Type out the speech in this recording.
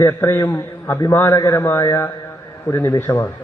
എത്രയും അഭിമാനകരമായ ഒരു നിമിഷമാണ്.